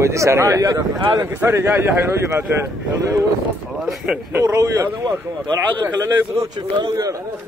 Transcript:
Idin saaran yahay. Aadanka fariga iyo haynoo yimaadeen. War caaqilka laleeyahay guduhu jiifaano yeedha.